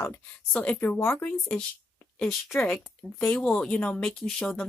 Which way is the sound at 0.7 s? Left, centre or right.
Left.